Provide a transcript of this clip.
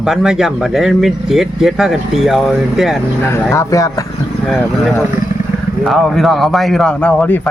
ฝันมาย้ำบัดใดมัน 77 พากันตีเอาแต่อันนั้นหลาย 58 เออ มันเลยบ่ เอาพี่น้อง เอาไหมพี่น้องนะ พอลี่